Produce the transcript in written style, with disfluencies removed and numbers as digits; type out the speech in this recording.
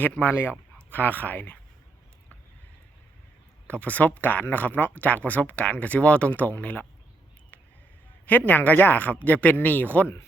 เฮ็ดมาแล้วค้าขายเนี่ย ก็ประสบการณ์นะครับเนาะจากประสบการณ์ก็สิเว้าตรงๆนี่ล่ะ เฮ็ดหยังก็ยากครับ อย่าเป็นหนี้คน